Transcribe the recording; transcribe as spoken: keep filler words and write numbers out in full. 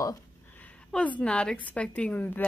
Was not expecting that.